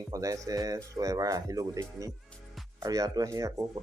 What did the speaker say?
সজাইছে। চ' এবাৰ আহিলোঁ গোটেইখিনি আৰু ইয়াতো আহি আকৌ।